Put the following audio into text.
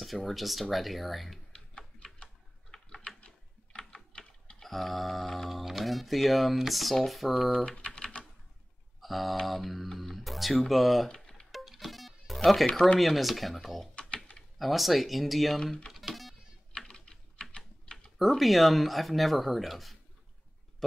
If it were just a red herring. Lanthanum, sulfur, tuba. Okay, chromium is a chemical. I want to say indium. Erbium, I've never heard of.